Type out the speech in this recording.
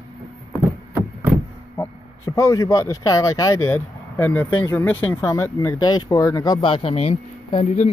Well, suppose you bought this car like I did, and the things were missing from it, and the dashboard and the glove box, I mean, and you didn't